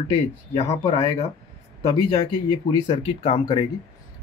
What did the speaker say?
Voltage यहाँ पर आएगा तभी जाके ये पूरी सर्किट काम करेगी।